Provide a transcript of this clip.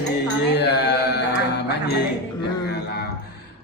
Nhi với má Nhi là.